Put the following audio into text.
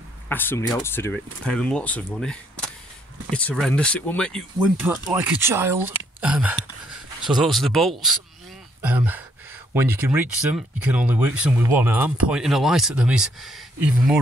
Ask somebody else to do it. Pay them lots of money. It's horrendous. It will make you whimper like a child. So those are the bolts. When you can reach them, you can only reach them with one arm. Pointing a light at them is even more